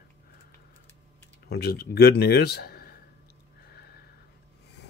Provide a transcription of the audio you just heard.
which is good news.